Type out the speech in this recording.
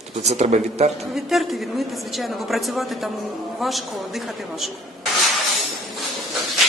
Тобто це треба відтерти? Відтерти, відмити, звичайно, бо працювати там важко, дихати важко.